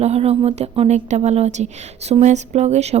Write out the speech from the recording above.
আল্লাহর রহমতে অনেকটা ভালো আছি। সুমাইয়াস ব্লগে।